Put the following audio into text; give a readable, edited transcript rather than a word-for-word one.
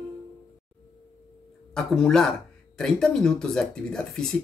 Acumular 30 minutos de actividad física.